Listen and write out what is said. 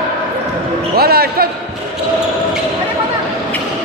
Voilà, stop.